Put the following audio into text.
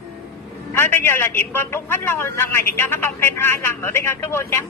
Thôi bây giờ là chị bung hết lâu lần này chị cho nó bông thêm 2 lần nữa đi thôi, cứ bôi trắng.